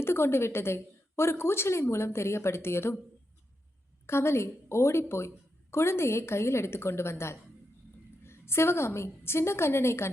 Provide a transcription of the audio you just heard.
கொண்டு விட்டதை ஒரு கூச்சலின் மூலம் தெரியப்படுத்தியதும் கமலி ஓடிப்போய் குழந்தையை கையில் எடுத்துக்கொண்டு வந்தாள். சிவகாமி சின்ன கண்ணனை.